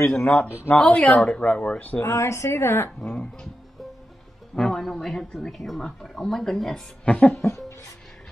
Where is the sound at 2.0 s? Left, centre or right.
Left.